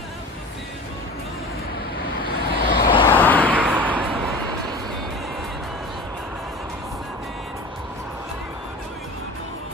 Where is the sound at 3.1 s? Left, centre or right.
Centre.